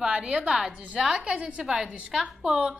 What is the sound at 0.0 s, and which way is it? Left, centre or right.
A woman's voice, centre.